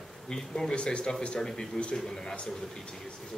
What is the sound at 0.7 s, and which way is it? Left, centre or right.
Speech, left.